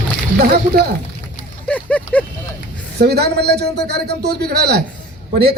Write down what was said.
10 कुठं? संविधान म्हणल्याच्या नंतर कार्यक्रम तोच बिघडायला आहे. पण एक.